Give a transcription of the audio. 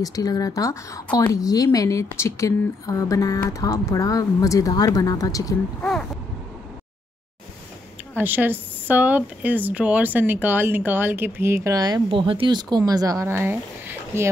Tasty लग रहा था। और ये मैंने चिकन बनाया था, बड़ा मज़ेदार बना था चिकन। अशर सब इस ड्रॉर से निकाल निकाल के फेंक रहा है, बहुत ही उसको मज़ा आ रहा है। ये।